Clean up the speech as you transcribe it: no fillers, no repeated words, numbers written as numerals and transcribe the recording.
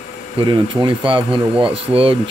Put in a 2500 watt slug and